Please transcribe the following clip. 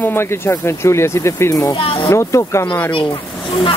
Michael Jackson, Chuli, así te filmo. No toca, Maru.